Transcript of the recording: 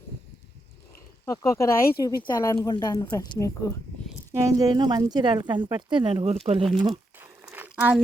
ఒక్కొక్క రాయి చూపించాలనుకుంటాను ఫ్రెండ్స్ మీకు. ఏం చేయను, మంచి రాళ్ళు కనపడితే నేను ఊరుకోలేను.